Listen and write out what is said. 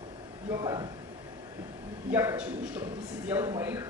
Йохан, я хочу, чтобы ты сидел в моих